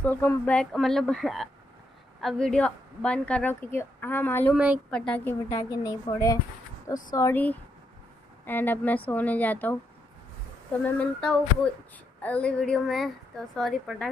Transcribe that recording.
Welcome back. मतलब अब video बंद कर रहा हूँ क्योंकि हाँ मालूम है पटाखे वटाखे नहीं फोड़े हैं, तो सॉरी। एंड अब मैं सोने जाता हूँ, तो मैं मिलता हूँ कुछ अगली वीडियो में। तो सॉरी पटाखे।